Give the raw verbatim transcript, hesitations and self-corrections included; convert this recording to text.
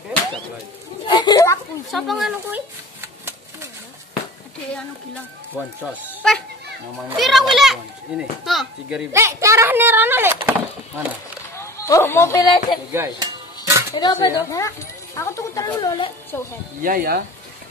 Kecap lagi. Sapa ngono kuwi? Ade anu bilang. Boncos. Peh. Namanya Piro kuwi, Lek? Ini. Hah. Tiga ribu. Lek, carane rono, Lek. Mana? Oh, mobil aja. Nih, guys. Itu apa itu? Aku tuku telu lho, Lek. Iya ya.